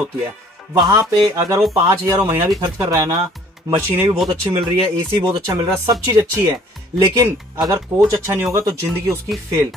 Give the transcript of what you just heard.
होती है। वहां पे अगर वो 5,000 महीना भी खर्च कर रहा है ना, मशीनें भी बहुत अच्छी मिल रही है, एसी बहुत अच्छा मिल रहा है, सब चीज अच्छी है, लेकिन अगर कोच अच्छा नहीं होगा तो जिंदगी उसकी फेल।